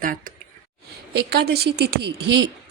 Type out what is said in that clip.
एकादशी तिथी ही.